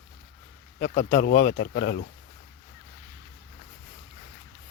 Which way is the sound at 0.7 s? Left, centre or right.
Left.